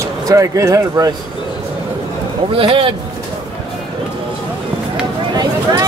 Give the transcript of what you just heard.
It's all right, good header, Bryce. Over the head.